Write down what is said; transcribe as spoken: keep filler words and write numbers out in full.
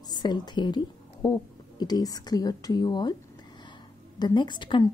Cell theory. Hope it is clear to you all. The next content.